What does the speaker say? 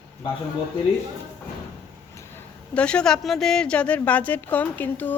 বাসন 32। দর্শক, আপনাদের যাদের বাজেট কম কিন্তু